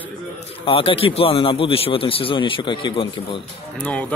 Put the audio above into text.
А какие планы на будущее в этом сезоне, еще какие гонки будут? Ну,